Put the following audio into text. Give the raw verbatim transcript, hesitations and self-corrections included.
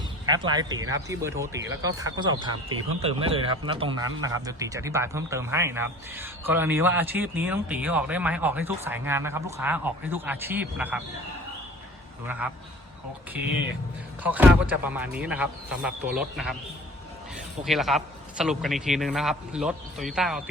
แอดไลน์ตีนะครับที่เบอร์โทรตีแล้วก็ทักมาสอบถามตีเพิ่มเติมได้เลยนะครับณตรงนั้นนะครับเดี๋ยวตีจะอธิบายเพิ่มเติมให้นะครับ กรณีว่าอาชีพนี้น้องตีออกได้ไหมออกได้ทุกสายงานนะครับ ลูกค้าออกได้ทุกอาชีพนะครับ ดูนะครับ โอเค คร่าวๆก็จะประมาณนี้นะครับสำหรับตัวรถนะครับ โอเคแล้วครับ สรุปกันอีกทีหนึ่งนะครับรถ Toyota.